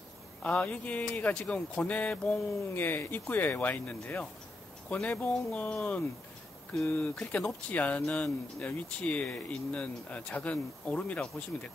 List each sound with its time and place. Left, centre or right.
0.4 s speech: centre